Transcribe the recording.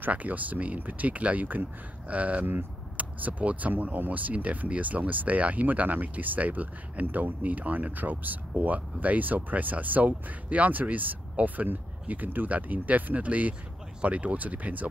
Tracheostomy in particular, you can support someone almost indefinitely as long as they are hemodynamically stable and don't need inotropes or vasopressors. So the answer is often you can do that indefinitely, but it also depends